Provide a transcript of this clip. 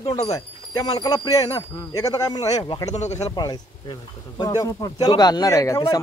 तोंडाचा आहे, त्या मालकाला प्रिय आहे ना. एखादा काय म्हणणार, "हे वाकड्या तोंडात कशाला पाळायचं?" पण तो घालणार आहे का ते?